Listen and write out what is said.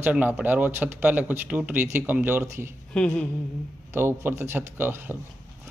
चढ़ना पड़ा और वो छत पहले कुछ टूट रही थी, कमज़ोर थी। तो ऊपर तो छत का।